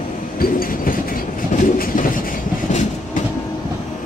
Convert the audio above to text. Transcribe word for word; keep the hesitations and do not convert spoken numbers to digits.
(no speech)